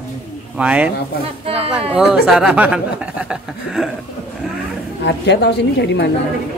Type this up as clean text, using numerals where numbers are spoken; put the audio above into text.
Main? Oh, sarapan. Ada tahu sini dari mana?